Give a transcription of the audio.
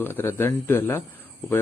ಅದರ ದಂಟು ಎಲ್ಲ ಉಪಯೋಗ.